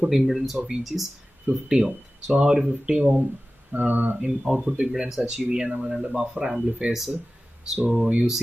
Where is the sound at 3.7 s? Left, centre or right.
Right.